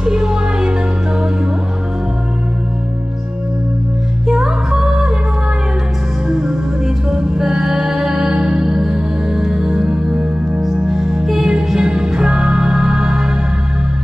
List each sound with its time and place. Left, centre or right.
0.0 s music: centre
4.3 s music: centre
6.2 s music: right
10.9 s music: centre